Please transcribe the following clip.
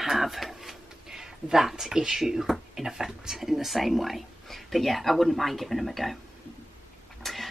Have that issue in effect in the same way. But yeah, I wouldn't mind giving them a go.